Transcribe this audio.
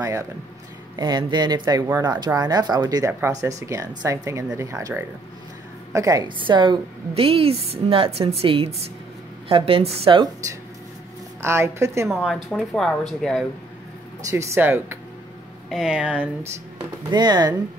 My oven. And then if they were not dry enough, I would do that process again. Same thing in the dehydrator. Okay, so these nuts and seeds have been soaked. I put them on 24 hours ago to soak. And then